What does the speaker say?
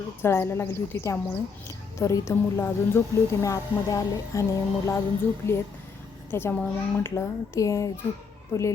जळायला लागली होती त्यामुळे. तर इथं मुलं अजून झोपली होती, मी आतमध्ये आले आणि मुलं अजून झोपली आहेत, त्याच्यामुळे मग म्हटलं ते झोपलेले.